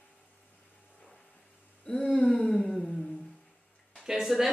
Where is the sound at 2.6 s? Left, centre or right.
Centre.